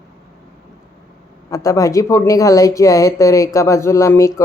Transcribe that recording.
आता भाजी फोडणी घालायची आहे, तर एका बाजूला मी.